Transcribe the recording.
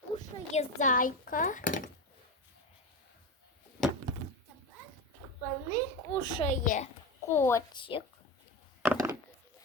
Кушає зайка. Тепер вони кушає котик.